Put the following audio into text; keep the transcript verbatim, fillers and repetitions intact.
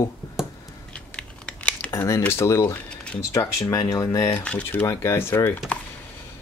And then just a little instruction manual in there, which we won't go through.